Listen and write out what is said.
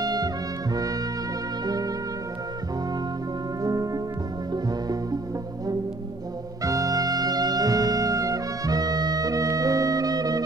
(no speech)